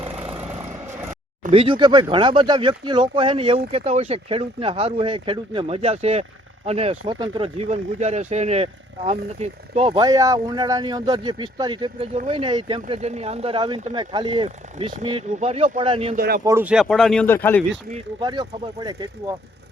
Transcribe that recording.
બીજું કે ભાઈ, ઘણા બધા વ્યક્તિ લોકો છે ને એવું કહેતા હોય છે, ખેડૂતને સારું છે, ખેડૂતને મજા છે અને સ્વતંત્ર જીવન ગુજારે છે ને આમ નથી. તો ભાઈ, આ ઉનાળાની અંદર જે 45 ટેમ્પરેચર હોય ને, એ ટેમ્પરેચરની અંદર આવીને તમે ખાલી 20 મિનિટ ઊભા રહ્યો પડાની અંદર, આ પડું છે, આ પડાની અંદર ખાલી 20 મિનિટ ઊભા રહ્યો, ખબર પડે કેટલું.